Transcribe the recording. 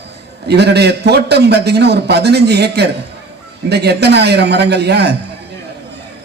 இவருடைய தோட்டம் பார்த்தீங்கன்னா ஒரு 15 ஏக்கர். இன்றைக்கு எத்தனை ஆயிரம் மரங்கள்? யா?